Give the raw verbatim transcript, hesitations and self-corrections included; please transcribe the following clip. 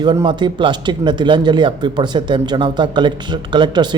જીવનમાંથી પ્લાસ્ટિકને તિલાંજલિ આપવી પડશે તેમ જણાવતા કલેક્ટર કલેક્ટર શ્રી.